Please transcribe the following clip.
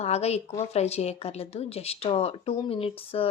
బాగా ఎక్కువ ఫ్రై చేయక్కర్లేదు, జస్ట్ 2 మినిట్స్.